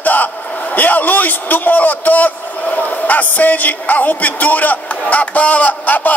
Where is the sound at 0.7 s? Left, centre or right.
Left.